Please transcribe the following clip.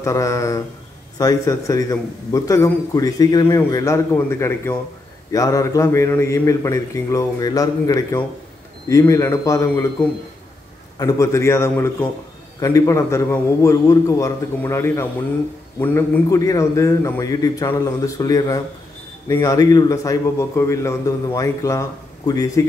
தரேன். சாய் சத்சரிதம் புத்தகம் கூடிய சீக்கிரமே உங்கள் எல்லாருக்கும் வந்து கிடைக்கும். யார் யாருக்கெல்லாம் வேணும்னு இமெயில் பண்ணியிருக்கீங்களோ உங்கள் எல்லாருக்கும் கிடைக்கும். இமெயில் அனுப்பாதவங்களுக்கும் அனுப்ப தெரியாதவங்களுக்கும் கண்டிப்பாக நான் தருவேன். ஒவ்வொரு ஊருக்கும் வரதுக்கு முன்னாடி நான் முன்கூட்டியே நான் வந்து நம்ம யூடியூப் சேனலில் வந்து சொல்லிடுறேன். நீங்கள் அருகில் உள்ள சாய்பாபா கோவிலில் வந்து வந்து வாங்கிக்கலாம். கூடிய சீக்கிரம்.